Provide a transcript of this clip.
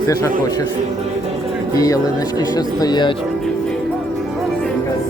Все, що хочеш. Ті ялиночки ще стоять.